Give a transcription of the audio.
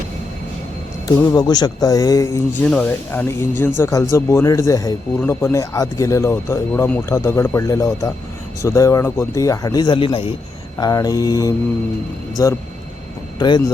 तुम्ही बघू शकता, हे इंजिन आहे आणि इंजिनचं खालचं बोनेट जे आहे पूर्णपणे आत गेलेलं होतं. एवढा मोठा दगड पडलेला होता. सुदैवानं कोणतीही हानी झाली नाही आणि जर ट्रेन.